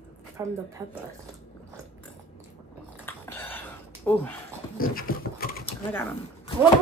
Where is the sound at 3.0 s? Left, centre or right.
Centre.